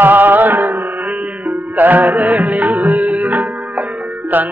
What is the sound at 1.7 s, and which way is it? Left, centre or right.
Music, right.